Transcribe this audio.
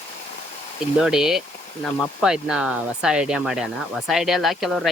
ಇಲ್ಲಿ ನೋಡಿ, ನಮ್ಮಪ್ಪ ಇದನ್ನ ಹೊಸ ಐಡಿಯಾ ಮಾಡ್ಯಾನ. ಹೊಸ ಐಡಿಯಾ ಅಲ್ಲ, ಕೆಲವು.